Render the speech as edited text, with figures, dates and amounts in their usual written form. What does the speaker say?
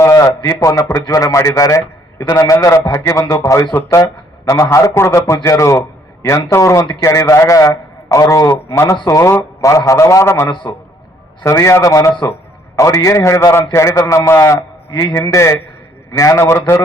ದೀಪವನ್ನು ಪ್ರಜ್ವಲ ಮಾಡಿದ್ದಾರೆ. ಇದು ನಮ್ಮೆಲ್ಲರ ಭಾಗ್ಯವೆಂದು ಭಾವಿಸುತ್ತಾ, ನಮ್ಮ ಹಾರಕೂಡದ ಪೂಜ್ಯರು ಎಂಥವರು ಅಂತ ಕೇಳಿದಾಗ, ಅವರು ಮನಸ್ಸು ಬಹಳ ಹದವಾದ ಮನಸ್ಸು, ಸವಿಯಾದ ಮನಸ್ಸು. ಅವರು ಏನು ಹೇಳಿದಾರ ಅಂತ ಹೇಳಿದ್ರೆ, ನಮ್ಮ ಈ ಹಿಂದೆ ಜ್ಞಾನವರ್ಧರು.